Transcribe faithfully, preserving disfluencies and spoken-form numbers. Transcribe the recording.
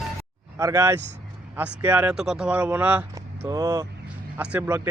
আর guys, আজকে আর এত কথা বাড়াবো না, তো আজকে ব্লগটা।